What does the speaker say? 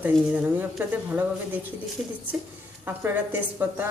নিয়ে নেন। আমি আপনাদের ভালোভাবে দেখিয়ে দেখিয়ে দিচ্ছি। আপনারা তেজপাতা,